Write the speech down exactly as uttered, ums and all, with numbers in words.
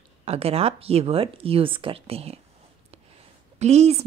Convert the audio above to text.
अगर आप ये वर्ड यूज़ करते हैं। प्लीज़।